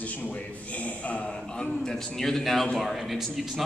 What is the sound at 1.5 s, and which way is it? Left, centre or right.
A man's voice, centre.